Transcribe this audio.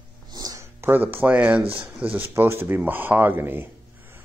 Per the plans, this is supposed to be mahogany.